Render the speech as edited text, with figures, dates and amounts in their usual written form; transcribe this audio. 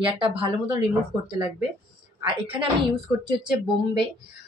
হেয়ারটা ভালো মতো রিমুভ করতে লাগবে। আর এখানে আমি ইউজ করছি হচ্ছে বোম্বে।